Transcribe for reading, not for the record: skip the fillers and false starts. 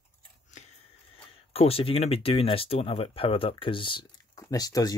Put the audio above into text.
Of course, if you're going to be doing this, don't have it powered up, because this does